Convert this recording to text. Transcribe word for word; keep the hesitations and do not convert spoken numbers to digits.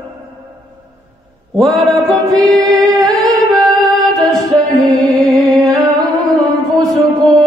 ولكم فيها ما تشتهي أنفسكم.